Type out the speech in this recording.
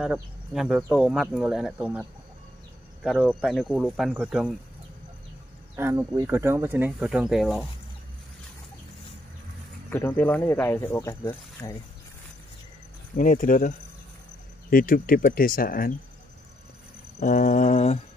Arep nyambel tomat, golek enek tomat. Karo pekne kulupan godhong anu kuwi, godhong apa jenenge? Godhong telo. Godhong telone ya kae sik akeh, Lur. Kae. Ini, dulur, hidup di pedesaan.